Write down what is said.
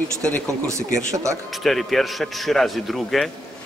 Cztery konkursy pierwsze, tak? Cztery pierwsze, trzy razy drugie.